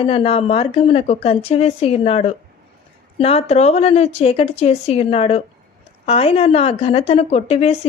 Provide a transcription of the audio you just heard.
ఆయన నా మార్గమునకు కంచెవేసి ఉన్నాడు. నా త్రోవలను చీకటి చేసి ఉన్నాడు. ఆయన నా ఘనతను కొట్టివేసి.